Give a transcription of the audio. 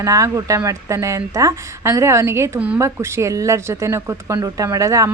ಚೆನ್ನಾಗಿ ಊಟ ಮಾಡ್ತಾನೆ ಅಂತ. ಅಂದರೆ ಅವನಿಗೆ ತುಂಬ ಖುಷಿ ಎಲ್ಲರ ಜೊತೆನೂ ಕೂತ್ಕೊಂಡು ಊಟ ಮಾಡೋದು.